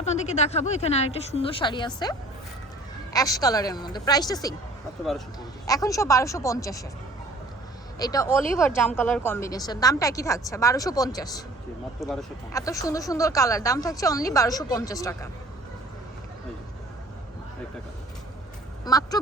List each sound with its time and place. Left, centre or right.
0.0 s speech: centre
5.6 s speech: centre
7.9 s speech: centre
18.9 s a sound: centre